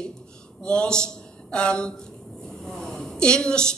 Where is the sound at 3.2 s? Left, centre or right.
Centre.